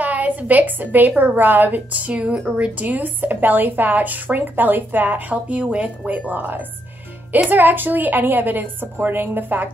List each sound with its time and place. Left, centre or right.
0.0 s a woman's voice: right